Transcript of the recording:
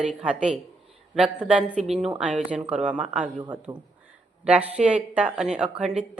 ખાતે રક્તદાન શિબિરનું આયોજન કરવામાં આવ્યું હતું. રાષ્ટ્રીય એકતા અને અખંડિતતા.